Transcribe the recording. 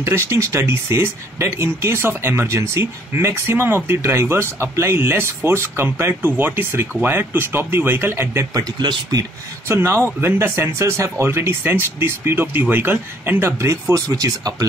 Interesting study says that in case of emergency, maximum of the drivers apply less force compared to what is required to stop the vehicle at that particular speed. So now when the sensors have already sensed the speed of the vehicle and the brake force which is applied,